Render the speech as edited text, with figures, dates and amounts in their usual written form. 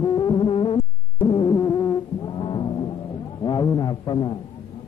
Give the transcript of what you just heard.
وعيون على الطمع.